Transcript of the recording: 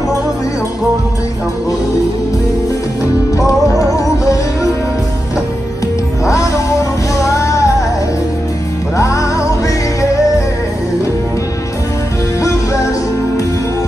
Gonna be, I'm gonna be, I'm gonna be. Oh, baby, I don't wanna brag, but I'll be, yeah, the best.